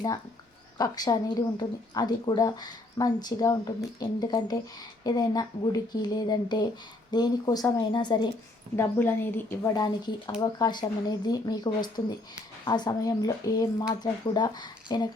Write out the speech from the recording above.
కక్ష అనేది ఉంటుంది. అది కూడా మంచిగా ఉంటుంది. ఎందుకంటే ఏదైనా గుడికి లేదంటే దేనికోసమైనా సరే డబ్బులు అనేది ఇవ్వడానికి అవకాశం అనేది మీకు వస్తుంది. ఆ సమయంలో ఏం మాత్రం కూడా వెనక.